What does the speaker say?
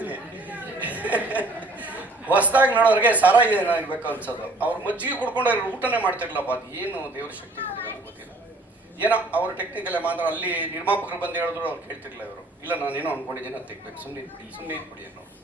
ಹೊಸದಾಗಿ ನೋಡೋರಿಗೆ ಸಾರಾಯಿ ಏನಾಗಬೇಕು ಅನ್ಸೋದು. ಅವ್ರು ಮಜ್ಜಿಗೆ ಕುಡ್ಕೊಂಡು ಅವ್ರು ಊಟನೇ ಮಾಡ್ತಿರ್ಲಪ್ಪ. ಅದು ಏನು ದೇವ್ರ ಶಕ್ತಿ ಕೊಟ್ಟಿದ್ದಾನೋ ಗೊತ್ತಿಲ್ಲ. ಏನೋ ಅವ್ರ ಟೆಕ್ನಿಕಲ್ ಮಾತ್ರ. ಅಲ್ಲಿ ನಿರ್ಮಾಪಕರು ಬಂದು ಹೇಳಿದ್ರು, ಅವ್ರು ಕೇಳ್ತಿರ್ಲಿಲ್ಲ ಇವರು. ಇಲ್ಲ, ನಾನೇನೋ ಅನ್ಕೊಂಡಿದ್ದೀನಿ, ಅದು ತೆಗ್ಬೇಕು, ಸುಮ್ಮನೆ ಇದ್ಬಿಡಿ, ಸುಮ್ಮನೆ ಇದ್ಬಿಡಿ ಅನ್ನೋರು.